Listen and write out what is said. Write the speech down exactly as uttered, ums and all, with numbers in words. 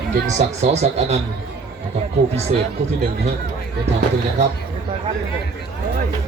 เก่งศักดิ์สอศักดิ์อนันต์นะครับคู่พิเศษคู่ที่หนึ่งนะฮะเดินทางมาถึงยังครับ